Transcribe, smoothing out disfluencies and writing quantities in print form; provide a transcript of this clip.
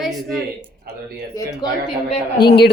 ಅದ್ರಲ್ಲಿ. ಎತ್ಕೊಂಡ್ ತಿನ್ಬೇಕಲ್ಲ. ಹಿಂಗೆ.